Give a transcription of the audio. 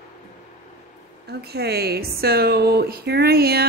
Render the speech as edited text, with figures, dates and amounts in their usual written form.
Okay, so here I am.